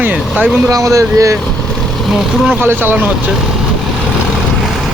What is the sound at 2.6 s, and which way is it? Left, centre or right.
Speech, right.